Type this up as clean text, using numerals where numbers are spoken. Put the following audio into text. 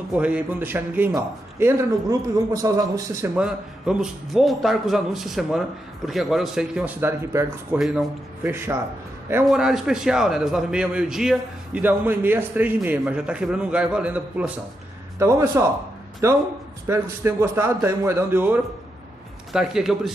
No correio aí para não deixar ninguém mal. Entra no grupo e vamos começar os anúncios essa semana. Vamos voltar com os anúncios essa semana, porque agora eu sei que tem uma cidade aqui perto que os correios não fecharam. É um horário especial, né? Das 9h30 ao meio-dia e da 1h30 às 3h30, mas já está quebrando um galho valendo a população. Tá bom, pessoal? Então, espero que vocês tenham gostado. Tá aí o moedão de ouro. Tá aqui, aqui eu preciso.